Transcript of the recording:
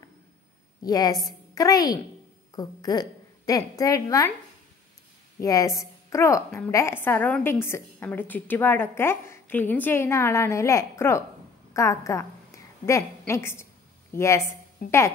Yes, crane, കൊക്ക്. Then third one, yes, crow. നമ്മുടെ surroundings, നമ്മുടെ ചുറ്റുപാടൊക്കെ ക്ലീൻ ചെയ്യുന്ന ആളാണ് അല്ലേ? ക്രോ, കാക്ക. Then next, yes, duck.